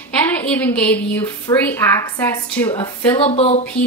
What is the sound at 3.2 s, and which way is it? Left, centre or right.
Speech, centre.